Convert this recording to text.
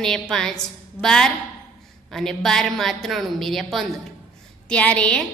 ને 5 12 અને 12માં 3 ઉમેર્યા 15. ત્યારે.